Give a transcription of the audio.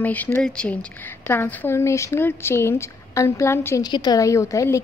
Transformational change unplanned change की तरह ही होता है।